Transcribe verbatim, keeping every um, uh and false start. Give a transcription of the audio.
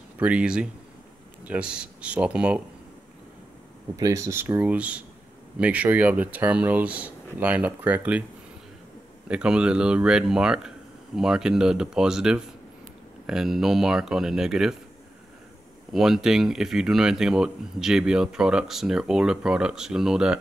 Pretty easy. Just swap them out, replace the screws, make sure you have the terminals lined up correctly. It comes with a little red mark marking the, the positive and no mark on the negative. One thing, if you do know anything about J B L products and their older products, you'll know that.